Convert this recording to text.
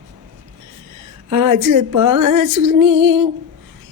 आजपासून.